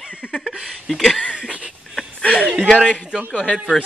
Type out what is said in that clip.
You got to, don't go head first.